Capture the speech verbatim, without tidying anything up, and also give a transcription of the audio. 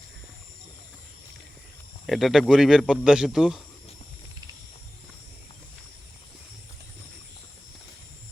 এটা একটা গরিবের পদ্মা সেতু।